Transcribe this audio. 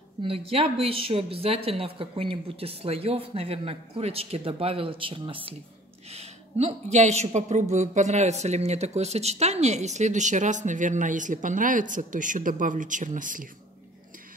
Но я бы еще обязательно в какой-нибудь из слоев, наверное, к курочке добавила чернослив. Ну, я еще попробую, понравится ли мне такое сочетание. И в следующий раз, наверное, если понравится, то еще добавлю чернослив.